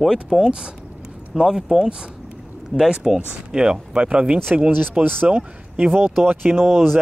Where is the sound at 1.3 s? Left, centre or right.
Centre.